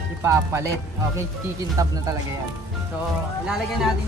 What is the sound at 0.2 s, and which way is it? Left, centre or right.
Music, centre.